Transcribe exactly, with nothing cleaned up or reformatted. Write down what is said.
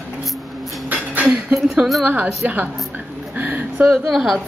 你怎么那么好笑？手有这么好？